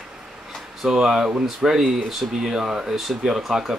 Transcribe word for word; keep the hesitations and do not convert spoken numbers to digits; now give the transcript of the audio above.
So uh, when it's ready, it should be uh, it should be able to clock up.